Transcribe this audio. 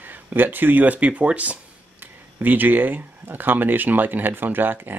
We've got two USB ports, VGA, a combination mic and headphone jack,